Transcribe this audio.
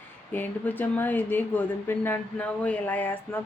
ఏంటి బుజ్జమ్మ ఇది గోధుమ పిండి అంటున్నావు, ఇలా వేస్తున్నావు?